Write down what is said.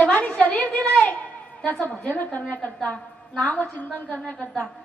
देवाने शरीर दिलंय त्याचं भजन करण्याकरता, नामचिंतन करण्याकरता.